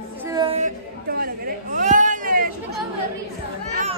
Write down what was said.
Toma, ¿lo querés? ¡Ole!